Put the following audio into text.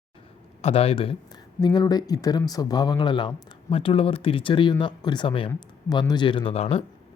അതായത് നിങ്ങളുടെ ഇത്തരം സ്വഭാവങ്ങളെല്ലാം മറ്റുള്ളവർ തിരിച്ചറിയുന്ന ഒരു സമയം വന്നു ചേരുന്നതാണ്.